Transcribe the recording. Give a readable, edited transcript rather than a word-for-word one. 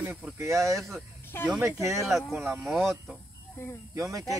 Porque ya eso, yo me quedé con la moto. Yo me quedé.